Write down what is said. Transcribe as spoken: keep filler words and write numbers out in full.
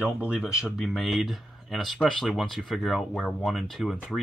Don't believe it should be made, and especially once you figure out where one and two and three.